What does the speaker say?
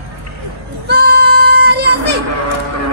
Variasi.